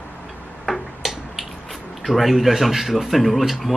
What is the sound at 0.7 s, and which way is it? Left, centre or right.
Tick-tock, centre.